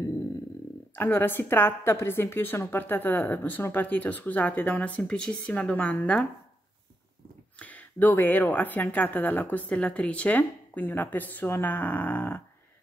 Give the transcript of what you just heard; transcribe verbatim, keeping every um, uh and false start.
Allora, si tratta, per esempio, io sono partita, sono partita, scusate, da una semplicissima domanda dove ero affiancata dalla costellatrice, quindi una persona.